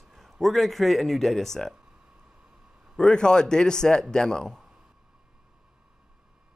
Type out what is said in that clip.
We're going to create a new data set. We're going to call it dataset demo.